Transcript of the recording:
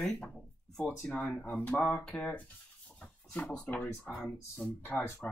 49 and Market, Simple Stories and some Kai's.